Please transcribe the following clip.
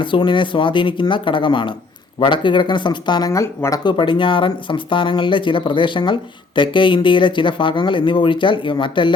മൺസൂണിനെ സ്വാധീനിക്കുന്ന ഘടകമാണ്. വടക്ക് കിഴക്കൻ സംസ്ഥാനങ്ങൾ, വടക്ക് പടിഞ്ഞാറൻ സംസ്ഥാനങ്ങളിലെ ചില പ്രദേശങ്ങൾ, തെക്കേ ഇന്ത്യയിലെ ചില ഭാഗങ്ങൾ എന്നിവ ഒഴിച്ചാൽ മറ്റെല്ലാ.